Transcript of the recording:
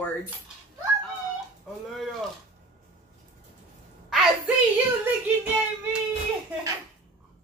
Alea. I see you looking at me.